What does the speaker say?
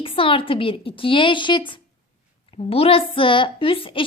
X artı 1 2'ye eşit. Burası üst.